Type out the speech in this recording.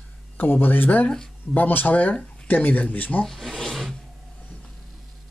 Como podéis ver, vamos a ver qué mide el mismo.